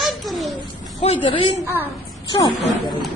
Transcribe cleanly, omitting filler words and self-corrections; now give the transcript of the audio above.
خۆی دڕی؟ چۆن خۆی دڕی؟